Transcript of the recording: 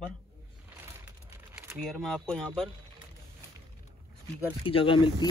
पर रियर में आपको यहाँ पर स्पीकर्स की जगह मिलती है।